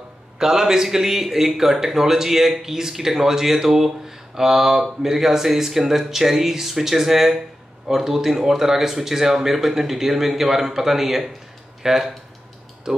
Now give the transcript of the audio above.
काला बेसिकली एक टेक्नोलॉजी है, कीज़ की टेक्नोलॉजी है। तो मेरे ख्याल से इसके अंदर चेरी स्विचेस हैं और दो तीन और तरह के स्विचेस हैं। अब मेरे को इतने डिटेल में इनके बारे में पता नहीं है, खैर। तो।